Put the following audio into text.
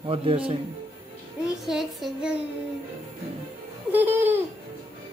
What they are saying? We said.